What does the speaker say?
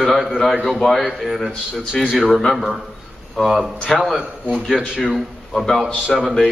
That I go by, and it's easy to remember. Talent will get you about 7 to